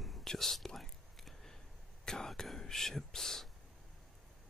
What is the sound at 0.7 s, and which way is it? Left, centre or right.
Whispering, centre.